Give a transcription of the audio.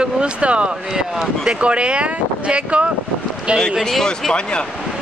Gusto. De Corea, Checo y Me gusto España.